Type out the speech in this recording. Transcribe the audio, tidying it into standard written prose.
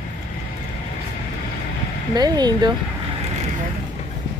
Bem lindo.